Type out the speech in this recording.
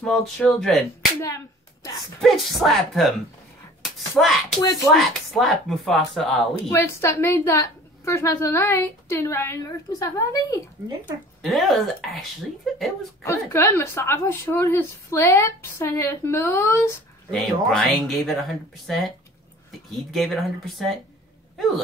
Small children. And then back. Bitch slap him. Slap, slap, slap Mustafa Ali. Which that made that first match of the night, Daniel Bryan versus Mustafa Ali. Yeah. And it was actually good. It was good. It was good. Mustafa showed his flips and his moves. Daniel Bryan gave it 100%. He gave it 100%. It was